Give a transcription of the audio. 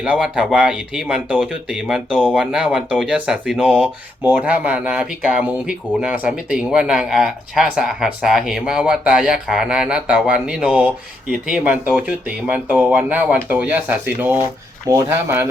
Sarīravaṭṭhavā iddhimanto jutimanto vaṇṇavanto yasassino, modamānā abhikkāmuṃ bhikkhūnaṃ samitiṃ vanaṃ. Chasahassā hemavatā yakkhā nānattavaṇṇino, iddhimanto jutimanto vaṇṇavanto yasassino, modamānā